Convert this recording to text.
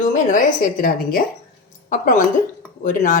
எதுவுமே நிறைய சேர்த்துடாதீங்க. அப்புறம் வந்து ஒரு 4